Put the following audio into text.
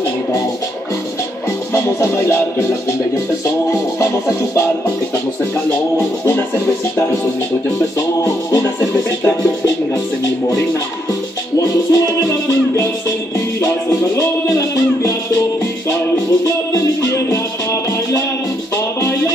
Sonido. Vamos a bailar, que la cumbia ya empezó. Vamos a chupar, pa' quitarnos el calor. Una cervecita, el sonido ya empezó. Una cervecita, véngase mi morena. Cuando suene la cumbia sentirás el calor de la cumbia tropical. El folclor de mi tierra pa' bailar, pa' bailar.